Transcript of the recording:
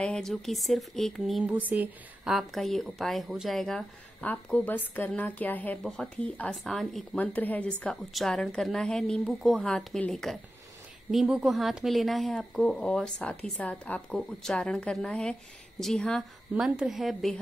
है जो कि सिर्फ एक नींबू से आपका ये उपाय हो जाएगा। आपको बस करना क्या है, बहुत ही आसान एक मंत्र है जिसका उच्चारण करना है। नींबू को हाथ में लेकर, नींबू को हाथ में लेना है आपको और साथ ही साथ आपको उच्चारण करना है। जी हाँ, मंत्र है।